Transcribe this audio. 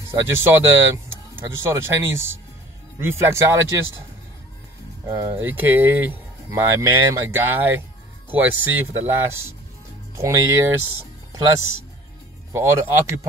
So I just saw the Chinese reflexologist, aka my man, my guy, who I see for the last 20 years plus, for all the